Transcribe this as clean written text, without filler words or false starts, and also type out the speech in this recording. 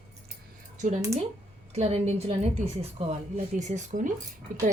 చూడండి, ఇట్లా 2 ఇంచులు అనేది తీసేసుకోవాలి. ఇలా తీసేసుకొని ఇక్కడ.